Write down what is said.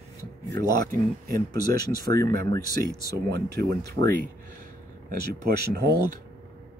You're locking in positions for your memory seats, so 1, 2, and 3. As you push and hold,